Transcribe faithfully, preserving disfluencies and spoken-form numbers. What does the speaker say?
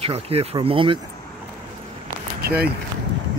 Truck here for a moment. Okay.